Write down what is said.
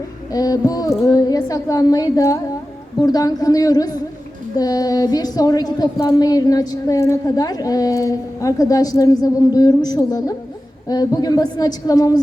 Bu yasaklanmayı da buradan kınıyoruz. Bir sonraki toplanma yerini açıklayana kadar arkadaşlarımıza bunu duyurmuş olalım. Bugün basın açıklamamız